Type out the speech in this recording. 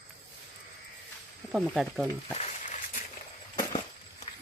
അപ്പം നമുക്ക് അടുത്തത് നോക്കാം.